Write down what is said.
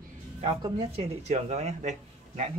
Cao cấp nhất trên thị trường các bác nhé. Đây, nhãn.